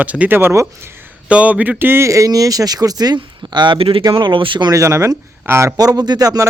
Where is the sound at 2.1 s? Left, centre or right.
Right.